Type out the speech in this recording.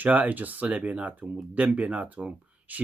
شائج الصلة بيناتهم والدم بيناتهم.